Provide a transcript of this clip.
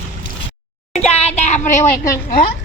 આપણે હોય કણ, હે?